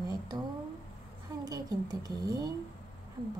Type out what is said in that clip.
또 한길 긴뜨기 한 번.